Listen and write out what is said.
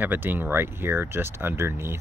Have a ding right here just underneath.